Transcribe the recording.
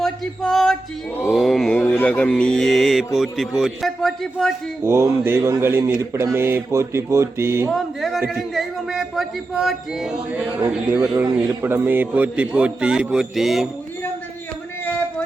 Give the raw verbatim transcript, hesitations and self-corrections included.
போற்றி போற்றி. ஓம் உலகம் நீயே போற்றி போற்றி. போற்றி போற்றி. ஓம் தெய்வங்களின் இருப்பிடமே போற்றி போற்றி. ஓம் தேவர்களின் தெய்வமே போற்றி போற்றி. ஓம் தேவர்களின் இருப்பிடமே போற்றி போற்றி போற்றி. உயிரம் தனி யமுனையே.